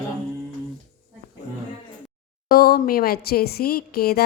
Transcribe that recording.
So మేము వచ్చేసి.